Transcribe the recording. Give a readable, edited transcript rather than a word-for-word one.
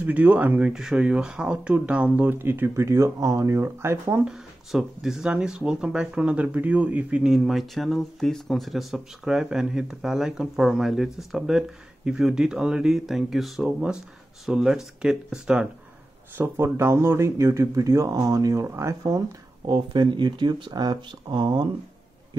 Video, I'm going to show you how to download YouTube video on your iPhone. So this is Anis, welcome back to another video. If you need my channel, please consider subscribe and hit the bell icon for my latest update. If you did already, thank you so much. So let's get started. So for downloading YouTube video on your iPhone, open YouTube's apps on